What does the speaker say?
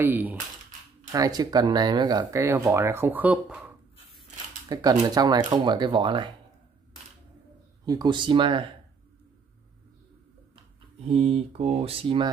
Hai chiếc cần này với cả cái vỏ này không khớp. Cái cần ở trong này không phải cái vỏ này. Hikoshima. Hikoshima.